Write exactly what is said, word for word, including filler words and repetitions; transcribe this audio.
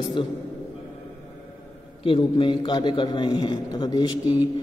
के रूप में कार्य कर रहे हैं तथा देश की।